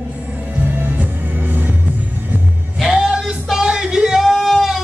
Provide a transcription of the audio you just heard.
Ele está enviando.